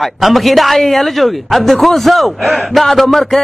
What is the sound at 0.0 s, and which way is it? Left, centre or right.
Speech, centre.